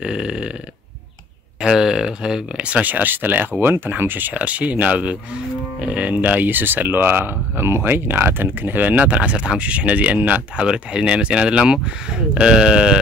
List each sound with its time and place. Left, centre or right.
0.0 s speech: centre
1.6 s speech: centre
2.6 s speech: right
4.3 s speech: right
6.4 s speech: right; by 13.0 s centre